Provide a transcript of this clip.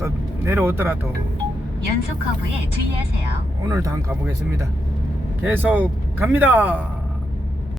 내려오더라도 연속 커브에 주의하세요. 오늘도 한번 가보겠습니다. 계속 갑니다.